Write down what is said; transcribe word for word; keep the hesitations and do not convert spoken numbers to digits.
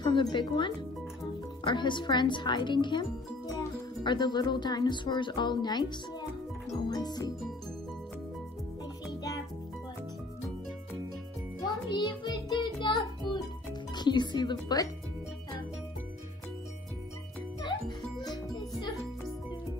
From the big one? Are his friends hiding him? Yeah. Are the little dinosaurs all nice? Yeah. Oh, I see. I see that foot. Mommy, you do that foot. Can you see the foot? Yeah. It's so stupid.